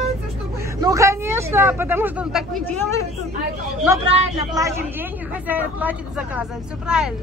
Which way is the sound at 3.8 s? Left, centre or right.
Right.